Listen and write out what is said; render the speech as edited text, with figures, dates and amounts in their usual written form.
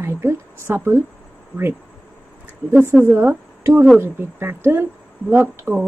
Titled Supple Rib. This is a two-row repeat pattern worked over.